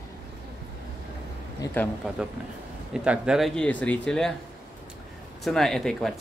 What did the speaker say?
И тому подобное. Итак, дорогие зрители, цена этой квартиры.